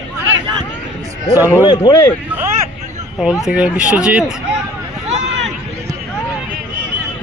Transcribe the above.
রাহুল। ধরে। রাহুল থেকে বিশ্বজিৎ।